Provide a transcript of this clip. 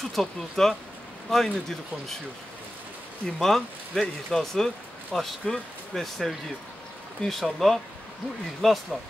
Şu toplulukta aynı dili konuşuyor. İman ve ihlası, aşkı ve sevgi. İnşallah bu ihlasla.